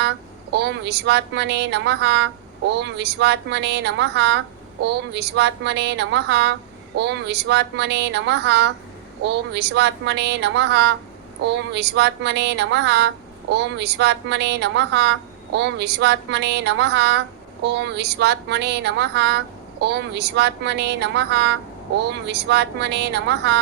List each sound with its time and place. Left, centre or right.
0.5 s speech: right